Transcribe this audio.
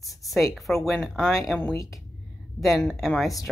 sake, for when I am weak, then am I strong.